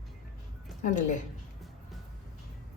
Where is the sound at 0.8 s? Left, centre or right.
Left.